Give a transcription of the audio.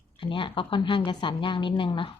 อันเนี้ยก็ค่อนข้างจะสานยากนิดนึงเนาะ